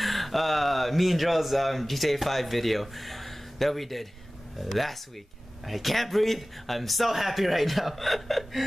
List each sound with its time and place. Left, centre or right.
0.0 s speech: centre